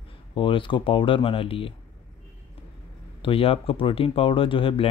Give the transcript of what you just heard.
और इसको पाउडर बना लिए। तो ये आपका प्रोटीन पाउडर जो है।